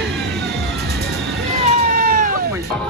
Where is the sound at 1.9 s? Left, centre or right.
Right.